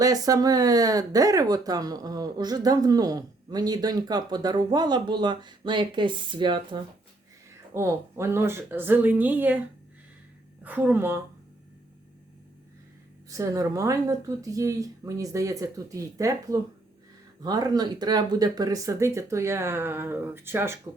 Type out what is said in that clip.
Але саме дерево там уже давно мені донька подарувала була на якесь свято. О, воно ж зеленіє, хурма. Все нормально тут їй. Мені здається, тут їй тепло, гарно, і треба буде пересадити, а то я в чашку.